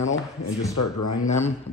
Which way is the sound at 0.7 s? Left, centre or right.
Left.